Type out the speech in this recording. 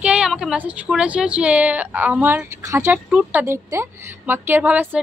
আমাকে মেসেজ করেছে যে আমার খাঁচার ট্যুরটা দেখতে বা কীভাবে।